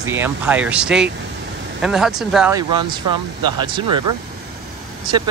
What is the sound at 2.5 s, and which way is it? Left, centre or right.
Speech, centre.